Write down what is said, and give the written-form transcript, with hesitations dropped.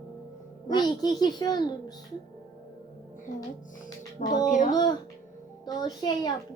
Bu iki kişi öldürmüşsün. Evet. Doğru. Doğru şey yapmış.